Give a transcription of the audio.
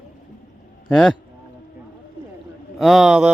ആ അതെ.